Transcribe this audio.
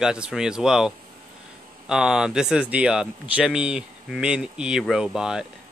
Got this for me as well. This is the Gemmy Mini robot.